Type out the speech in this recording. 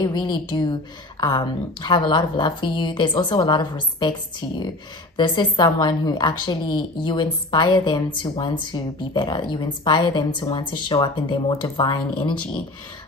Really do have a lot of love for you. There's also a lot of respect to you. This is someone who actually, you inspire them to want to be better. You inspire them to want to show up in their more divine energy.